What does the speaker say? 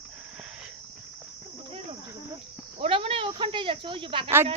ওরা মনে হয় ওখানটায় যাচ্ছে, ওই যে বাগানটা।